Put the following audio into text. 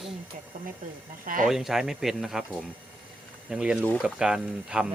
ไม่มีแฟลชก็ไม่เปิดนะคะ อ๋อยังใช้ไม่เป็นนะครับผม ยังเรียนรู้กับการทำ